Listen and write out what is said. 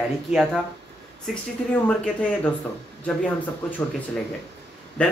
जारी किया था। 63 उम्र के थे ये दोस्तों जब ये हम सबको छोड़ के चले गए।